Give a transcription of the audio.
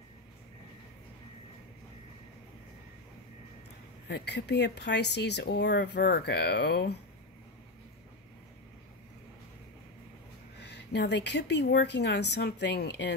It could be a Pisces or a Virgo. Now, they could be working on something